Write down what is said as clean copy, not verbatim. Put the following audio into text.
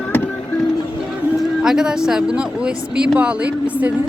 Arkadaşlar, buna USB bağlayıp istediğiniz